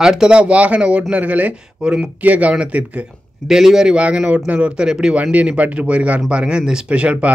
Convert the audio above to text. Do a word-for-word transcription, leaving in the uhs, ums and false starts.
அடுத்ததாக வாகன ஓட்டுநர்களே ஒரு முக்கிய கவனத்திற்கு, டெலிவரி வாகன ஓட்டுநர் ஒருத்தர் எப்படி வண்டியை நிப்பாட்டிட்டு போயிருக்காருன்னு பாருங்கள். இந்த ஸ்பெஷல்.